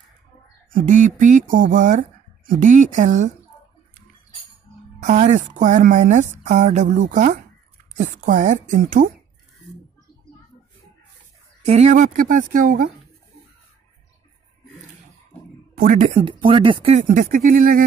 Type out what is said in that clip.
dP over dL R square minus RW का square into area. अब आपके पास क्या होगा, पूरे डिस्क के लिए लगेगा।